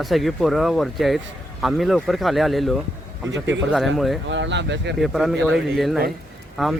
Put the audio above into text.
सगळी पोरं वरती आहेत. आम्ही लवकर खाली आलेलो आमचा पेपर झाल्यामुळे. पेपर आम्ही एवढे लिहिलेलं नाही. हा.